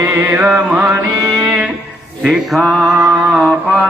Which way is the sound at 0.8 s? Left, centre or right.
Right.